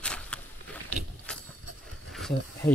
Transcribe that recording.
Hei.